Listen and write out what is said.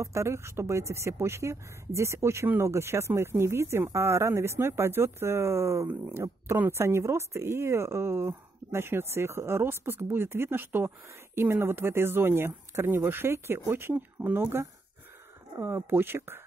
Во-вторых, чтобы эти все почки, здесь очень много, сейчас мы их не видим, а рано весной пойдет, тронутся они в рост и начнется их роспуск. Будет видно, что именно вот в этой зоне корневой шейки очень много почек.